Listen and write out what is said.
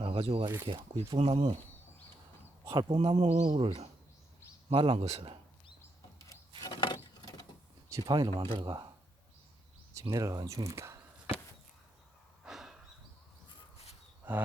가지고가 이렇게 구지뽕나무, 활뽕나무를 말란 것을 지팡이로 만들어가 지금 내려가는 중입니다.